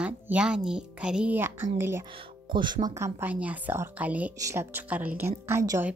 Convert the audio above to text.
Ya'ni Koreya Angliya qo'shma kompaniyasi orqali ishlab chiqarilgan ajoyib.